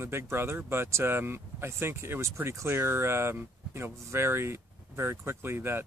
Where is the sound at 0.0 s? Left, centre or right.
Right.